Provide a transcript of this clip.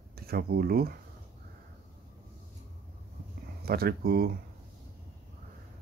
30 4000.